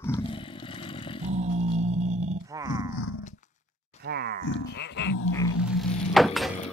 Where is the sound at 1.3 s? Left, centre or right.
Right.